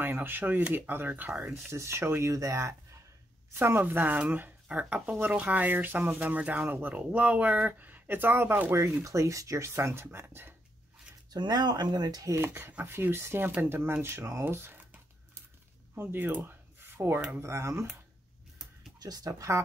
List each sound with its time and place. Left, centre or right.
0.0 s speech: right
1.7 s speech: right
3.5 s speech: right
9.0 s speech: right
11.3 s speech: right
12.4 s speech: right
14.0 s a sound: right
15.9 s speech: right
16.4 s a sound: right
17.4 s speech: right
18.9 s speech: right